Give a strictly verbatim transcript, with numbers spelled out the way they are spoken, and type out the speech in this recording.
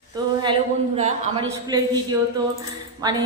তো হ্যালো বন্ধুরা, আমার স্কুলের ভিডিও তো মানে।